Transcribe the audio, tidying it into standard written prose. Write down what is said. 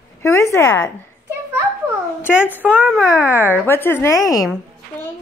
Who is that? Transformer. What's his name?